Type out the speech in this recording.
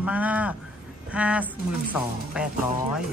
มาก52,800